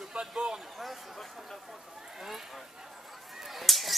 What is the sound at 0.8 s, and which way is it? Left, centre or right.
Speech, centre.